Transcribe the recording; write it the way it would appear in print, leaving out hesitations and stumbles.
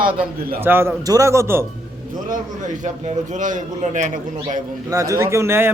দাম দিলাম। জোড়া কত? জোড়ার কোনো হিসাব নেই, জোড়া এগুলো নেয় না কোনো ভাই বন্ধু। না, যদি কেউ নেয়।